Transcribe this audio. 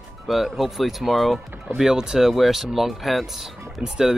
But hopefully tomorrow I'll be able to wear some long pants instead of